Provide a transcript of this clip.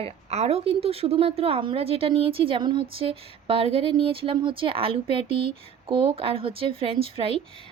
আরও কিন্তু শুধুমাত্র আমরা যেটা নিয়েছি, যেমন হচ্ছে বার্গারে নিয়েছিলাম হচ্ছে আলু প্যাটি, কোক আর হচ্ছে ফ্রেঞ্চ ফ্রাই।